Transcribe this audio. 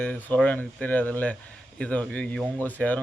சோழனுக்கு தெரியாதுல்ல. இதை இவங்க சேரும்.